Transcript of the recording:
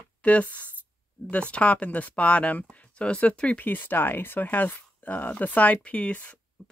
this top and this bottom. So it's a three-piece die. So it has the side piece,